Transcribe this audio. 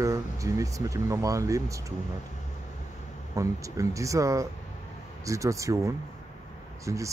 Die nichts mit dem normalen Leben zu tun hat. Und in dieser Situation sind jetzt